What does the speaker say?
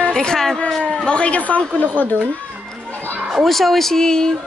Ik ga... Mag ik een Famke nog wat doen? Hoezo is hij...